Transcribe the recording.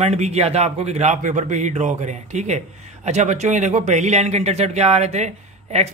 भी किया था आपको कि ग्राफ पेपर पे ही ड्रॉ करें, ठीक है। अच्छा बच्चों ये देखो पहली लाइन के इंटरसेप्ट क्या आ रहे थे, x।